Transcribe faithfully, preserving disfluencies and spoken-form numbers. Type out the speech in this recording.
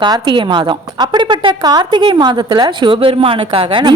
கார்த்திகை மாதம். அப்படிப்பட்ட கார்த்திகை மாதத்துல சிவபெருமானுக்காக.